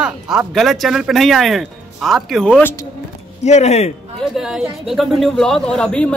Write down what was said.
आप गलत चैनल पे नहीं आए हैं, आपके होस्ट ये रहे। Hey guys, welcome to new vlog. और अभी मैं